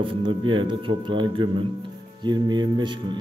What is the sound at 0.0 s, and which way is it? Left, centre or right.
Speech, right.